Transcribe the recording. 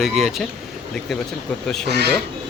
গিয়েছে। দেখতে পাচ্ছেন কত সুন্দর।